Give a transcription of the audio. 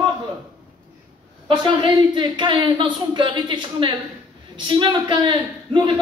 Parce qu'en réalité, Caïn, dans son cœur, était charnel. Si même Caïn n'aurait pas